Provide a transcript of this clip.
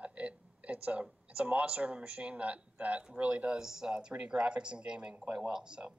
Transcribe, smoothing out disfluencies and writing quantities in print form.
It's a monster of a machine that really does 3D graphics and gaming quite well. So.